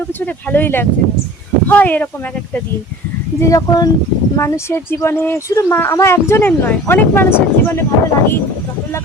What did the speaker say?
কিছুতে ভালোই লাগছে না। হয় এরকম এক একটা দিন যে যখন মানুষের জীবনে, শুধু মা আমার একজনের নয়, অনেক মানুষের জীবনে ভালো লাগা।